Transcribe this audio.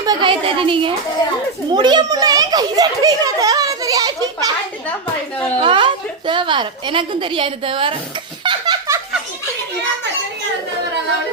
கை தட்டினீங்க? முடிய முன்னே கை தட்டுறீங்க. தேவாரம் தெரியாது. தேவாரம் எனக்கும் தெரியாது தேவாரம்.